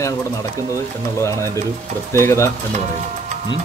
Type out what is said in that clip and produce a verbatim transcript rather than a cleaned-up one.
ഇവിടെ നടക്കുന്നത് എന്നുള്ളതാണ് അതിന്റെ ഒരു പ്രത്യേകത എന്ന് പറയുന്നത്. ഉം.